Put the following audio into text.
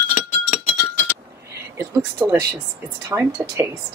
It looks delicious. It's time to taste.